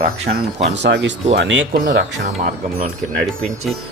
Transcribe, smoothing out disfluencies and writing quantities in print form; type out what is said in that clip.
రక్షణను కొనసాగిస్తూ అనేకులను రక్షణ మార్గంలోనికి నడిపించి.